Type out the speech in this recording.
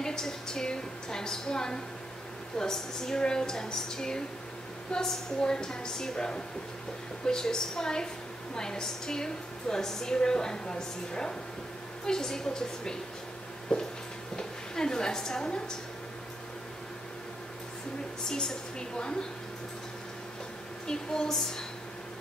Negative 2 times 1 plus 0 times 2 plus 4 times 0, which is 5 minus 2 plus 0 and plus 0, which is equal to 3. And the last element, C sub 3, 1 equals